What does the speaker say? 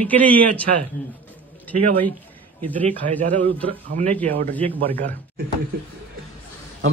इनके लिए ये अच्छा है। ठीक है भाई, इधर ही खाए जा रहे हैं और उधर हमने किया ऑर्डर जी एक बर्गर।